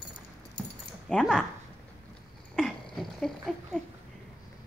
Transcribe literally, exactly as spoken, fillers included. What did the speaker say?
Emma.